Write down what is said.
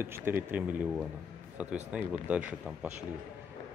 4,3 миллиона. Соответственно, и вот дальше там пошли.